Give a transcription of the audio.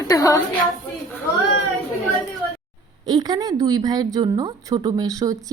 এইখানে দুই ভাইয়ের জন্য ছোট মেসো।